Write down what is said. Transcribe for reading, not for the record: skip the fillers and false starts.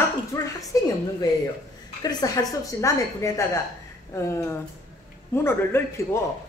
장학금 줄 학생이 없는 거예요. 그래서 할 수 없이 남해군에다가 문호를 넓히고.